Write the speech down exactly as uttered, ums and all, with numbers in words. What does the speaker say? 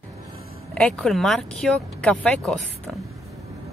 Ecco il marchio Café Costa.